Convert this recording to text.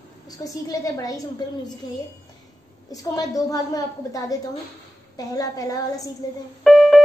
इसको सीख लेते हैं, बड़ा ही सिंपल म्यूज़िक है ये। इसको मैं दो भाग में आपको बता देता हूँ। पहला वाला सीख लेते हैं।